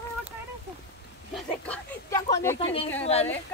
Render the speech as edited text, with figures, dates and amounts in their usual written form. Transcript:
Ya cuando están en el suelo.